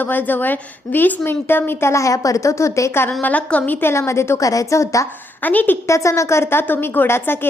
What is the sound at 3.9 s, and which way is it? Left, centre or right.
A woman's voice, left.